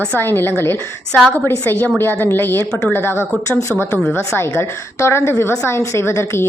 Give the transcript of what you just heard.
விவசாய நிலங்களில் சாகுபடி செய்ய முடியாத நிலை ஏற்பட்டுள்ளதாக குற்றம் சுமத்தும் விவசாயிகள் தொடர்ந்து விவசாயம் செய்வதற்கு.